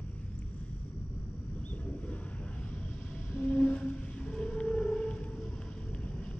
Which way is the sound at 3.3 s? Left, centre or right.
Left.